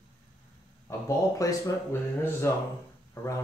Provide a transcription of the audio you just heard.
A ball placement within a zone around.